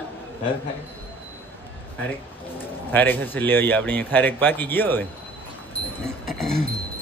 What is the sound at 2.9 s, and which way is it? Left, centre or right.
Speech, centre.